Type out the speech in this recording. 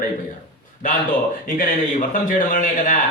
అయిపోయాడు. దాంతో ఇంకా నేను ఈ వ్రతం చేయడం వల్లనే కదా.